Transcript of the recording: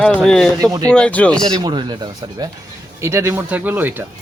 আরে, এ তো পুরাই জোস। এটা রিমোট হইলো এটা, সরি ভাই, এটা রিমোট থাকবে হলো এটা।